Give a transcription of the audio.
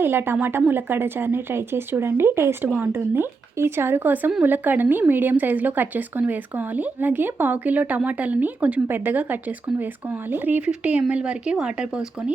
ఇలా టమాటా ములక్కాడ చారుని ట్రై చేసి చూడండి, టేస్ట్ బాగుంటుంది. ఈ చారు కోసం ములక్కాడని మీడియం సైజులో కట్ చేసుకొని వేసుకోవాలి. అలాగే పావు కిలో టమాటాలని కొంచెం పెద్దగా కట్ చేసుకొని వేసుకోవాలి. 350 ml వరకు వాటర్ పోసుకొని.